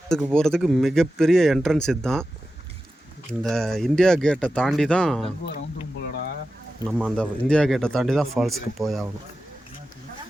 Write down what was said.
அதுக்கு போகிறதுக்கு மிகப்பெரிய என்ட்ரன்ஸ் இதுதான். இந்த இந்தியா கேட்டை தாண்டி தான் நம்ம அந்த இந்தியா கேட்டை தாண்டி தான் ஃபால்ஸுக்கு போய் ஆகணும்.